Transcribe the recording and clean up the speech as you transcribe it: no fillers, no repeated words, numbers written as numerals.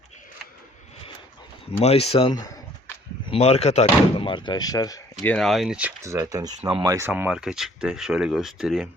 Maysan marka taktırdım arkadaşlar. Gene aynı çıktı zaten, üstünden Maysan marka çıktı. Şöyle göstereyim.